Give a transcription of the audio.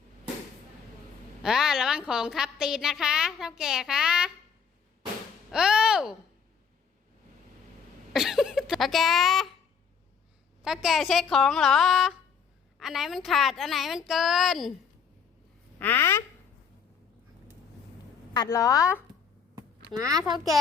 ระวังของทับตีนนะคะเถ้าแก่คะ เอ้า เถ้าแก่ เถ้าแก่เช็คของเหรอ อันไหนมันขาด อันไหนมันเกิน ฮะ ขาดเหรอ นะเถ้าแก่